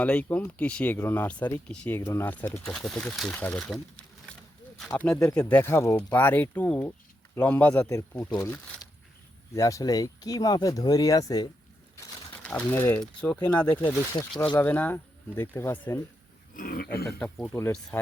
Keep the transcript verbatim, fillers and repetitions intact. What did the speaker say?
আলাইকুম, কৃষি agro nursery, কৃষি এগ্রো নার্সারির পক্ষ থেকে সুস্বাগতম। আপনাদেরকে দেখাবো বাড়ি টু লম্বা জাতের পটল, যে আসলে কি মাপে ধৈর্য আছে, আপনাদের চোখে না দেখলে বিশ্বাস করা যাবে না। দেখতে পাচ্ছেন এক একটা পটলের সাইজ।